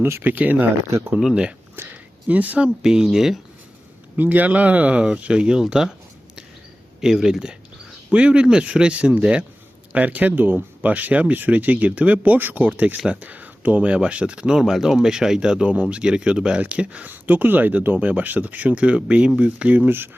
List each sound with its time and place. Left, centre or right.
0.0 s speech: right
0.3 s speech: right
0.9 s speech: right
1.9 s a sound: right
2.6 s speech: centre
4.2 s speech: right; by 5.9 s centre
7.0 s speech: centre; by 20.1 s right